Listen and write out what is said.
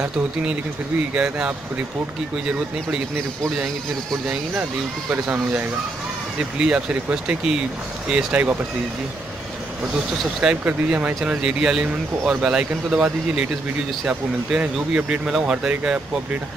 तो होती नहीं, लेकिन फिर भी क्या कहते हैं, आप रिपोर्ट की कोई ज़रूरत नहीं पड़ेगी, इतनी रिपोर्ट जाएंगी, इतनी रिपोर्ट जाएंगी ना, यूट्यूब परेशान हो जाएगा। इसलिए प्लीज़ आपसे रिक्वेस्ट है कि ये स्ट्राइक वापस ले लीजिए। और दोस्तों सब्सक्राइब कर दीजिए हमारे channel JD All in One को और बेल आइकन को दबा दीजिए लेटेस्ट वीडियो जिससे आपको मिलते हैं। जो भी अपडेट मैं लाऊँ हर तरह का आपको अपडेट।